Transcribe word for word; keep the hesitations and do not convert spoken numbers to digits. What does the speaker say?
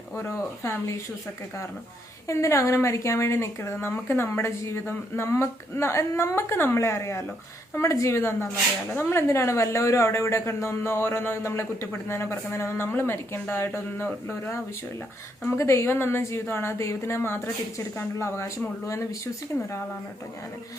ഓരോ ഫാമിലി ഇഷ്യൂസൊക്കെ കാരണം. എന്തിനാ അങ്ങനെ മരിക്കാൻ വേണ്ടി നിൽക്കരുത്? നമുക്ക് നമ്മുടെ ജീവിതം, നമുക്ക് നമുക്ക് നമ്മളെ അറിയാലോ, നമ്മുടെ ജീവിതം എന്താണെന്ന് അറിയാലോ. നമ്മൾ എന്തിനാണ് വല്ലവരും അവിടെ ഇവിടെ കിടന്നൊന്നോ ഓരോന്നോ നമ്മളെ കുറ്റപ്പെടുത്തുന്നതിനോ പറക്കുന്നതിനോ നമ്മൾ മരിക്കേണ്ടതായിട്ടൊന്നും ഉള്ള ഒരു ആവശ്യമില്ല. നമുക്ക് ദൈവം തന്ന ജീവിതമാണ്, ആ ദൈവത്തിനെ മാത്രമേ തിരിച്ചെടുക്കാനുള്ള അവകാശമുള്ളൂ എന്ന് വിശ്വസിക്കുന്ന ഒരാളാണ് കേട്ടോ ഞാൻ.